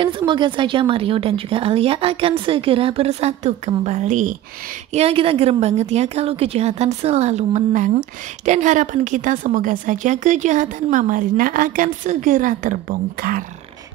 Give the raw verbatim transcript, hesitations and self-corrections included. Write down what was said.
Dan semoga saja Mario dan juga Alia akan segera bersatu kembali. Ya, kita gerem banget ya kalau kejahatan selalu menang. Dan harapan kita semoga saja kejahatan Mama Rina akan segera terbongkar.